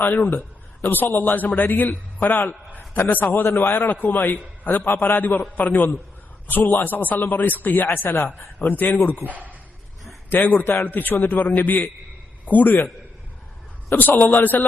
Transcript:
ഖുർആനിലുണ്ട്. നബി സല്ലല്ലാഹു അലൈഹി വസല്ലമയുടെ അരികിൽ ഒരാൾ തന്റെ സഹോദരന്റെ വയറിളക്കവുമായി അത് ആ പരാതി പറഞ്ഞു വന്നു. റസൂലുള്ളാഹി സ്വല്ലല്ലാഹു അലൈഹി വസല്ലം പറഞ്ഞു, ഇസ്ഖിഹി അസല, അവൻ തേൻ കൊടുക്കൂ. തേൻ കൊടുത്ത അയാൾ തിരിച്ചു വന്നിട്ട് പറഞ്ഞു, നബിയെ കൂടുകയാണ്. നബി സല്ലല്ലാഹു അലൈഹി വസല്ലം.